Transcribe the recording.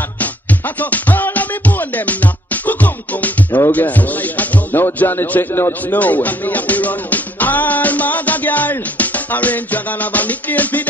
I saw all of me bone them now. Come. Oh gosh. No Johnny check notes, no. All maga girl, orange dragon have a nickname for.